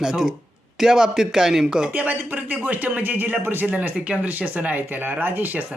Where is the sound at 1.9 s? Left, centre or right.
Right.